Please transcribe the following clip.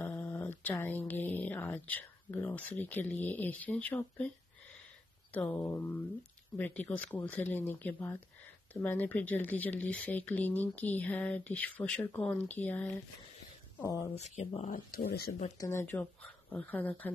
जाएंगे आज ग्रॉसरी के लिए एशियन शॉप पे। तो बेटी को स्कूल से लेने के बाद तो मैंने फिर जल्दी जल्दी से क्लीनिंग की है, डिश वॉशर को ऑन किया है और उसके बाद थोड़े से बर्तन है जो अब खाना खाने।